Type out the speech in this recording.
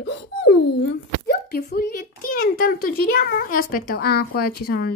Un doppio fogliettino, intanto giriamo e aspetta, ah, qua ci sono.